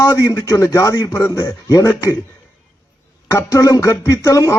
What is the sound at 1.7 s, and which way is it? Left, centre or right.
Speech, left.